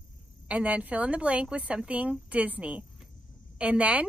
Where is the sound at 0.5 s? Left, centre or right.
Centre.